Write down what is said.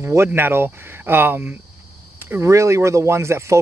Wood nettle really were the ones that